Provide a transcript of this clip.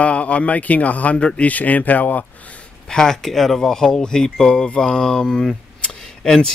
I'm making a 100-ish amp hour pack out of a whole heap of